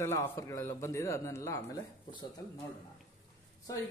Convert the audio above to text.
ಎಲ್ಲ ಆಫರ್ಗಳೆಲ್ಲ ಬಂದಿದೆ, ಅದನ್ನೆಲ್ಲ ಆಮೇಲೆ ಪುರ್ಸೊತ್ತಲ್ಲಿ ನೋಡೋಣ. ಸೊ ಈಗ.